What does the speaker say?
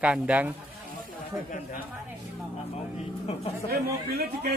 Kandang. Mobilnya.